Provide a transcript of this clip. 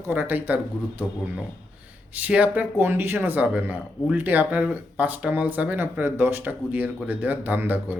করাটাই তার গুরুত্বপূর্ণ। সে আপনার কন্ডিশনও চাবে না, উল্টে আপনার 5টা মাল চাবেন, আপনার 10টা কুরিয়ার করে দেওয়ার ধান্দা করবে।